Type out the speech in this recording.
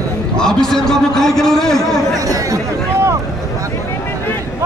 अभिषेक बाबू काय केलं रे?